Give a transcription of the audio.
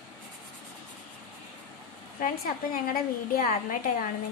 Friends, അപ്പോൾ ഞങ്ങളുടെ video ആദ്യമായിട്ടാണ് കാണുന്നത്.